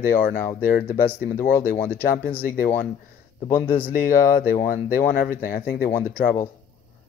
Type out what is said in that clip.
They are now. They're the best team in the world. They won the Champions League. They won the Bundesliga. They won everything. I think they won the treble.